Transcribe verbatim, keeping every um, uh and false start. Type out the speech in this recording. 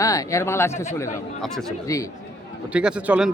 হ্যাঁ, এর মাল আজকে চলে যাবে। আজকে চলে। জি। তো ঠিক আছে, চলেন।